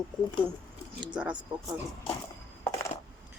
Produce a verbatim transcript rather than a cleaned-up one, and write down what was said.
Купу, зараз покажу.